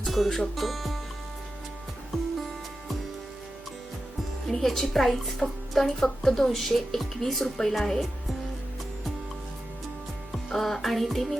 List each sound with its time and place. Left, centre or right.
0.0 s a woman's voice: centre
4.4 s a woman's voice: centre
10.3 s music: centre